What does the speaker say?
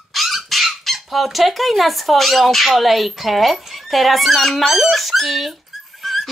Poczekaj na swoją kolejkę. Teraz mam maluszki.